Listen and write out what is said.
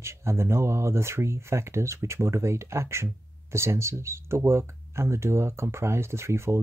And the knower are the three factors which motivate action. The senses, the work, and the doer comprise the threefold.